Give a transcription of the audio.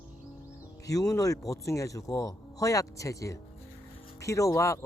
기운을 보충해주고 허약체질, 피로와